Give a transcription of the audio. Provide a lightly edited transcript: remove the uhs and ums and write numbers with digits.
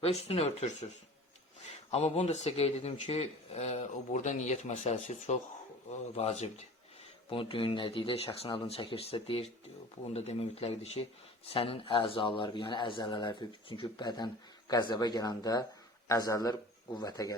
Və üstünü örtürsünüz. Amma bunu da sizə qeyd edim ki, burada niyyət məsələsi çox vacibdir. Bunu düyünlədikdə şəxsin adını çəkirsə, deyir, bunu da demək mütləqdir ki, sənin əzaları, yəni əzələləri, çünki bədən qəzəbə gələndə əzələlər qüvvətə gəlir.